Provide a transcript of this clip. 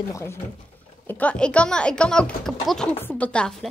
Nog eens niet. Ik kan ook kapot goed voetbaltafelen.